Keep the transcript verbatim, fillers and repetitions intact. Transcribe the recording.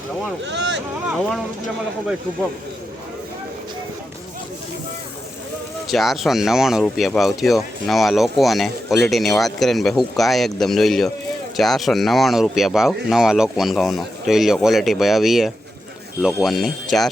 નવ્વાણું નવ્વાણું રૂપિયામાં લખો ભાઈ શુભમ. ચારસો નવ્વાણું રૂપિયા ભાવ થયો નવા લોકો. અને ક્વોલિટીની વાત કરીને ભાઈ, હુક્કા એકદમ, જોઈ લ્યો. ચારસો નવ્વાણું રૂપિયા ભાવ નવા લોકવન ઘઉંનો. જોઈ લ્યો ક્વોલિટી ભાઈ આવી છે લોકવનની. ચાર.